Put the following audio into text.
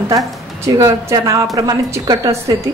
म्हणतात. चिकटच्या नावाप्रमाणे चिकट असते ती.